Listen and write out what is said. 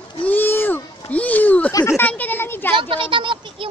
Ew! Ew! Kakantahan ka na lang ni Jajo. Pakita mo yung